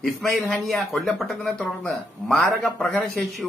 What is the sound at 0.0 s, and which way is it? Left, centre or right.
Speech, centre.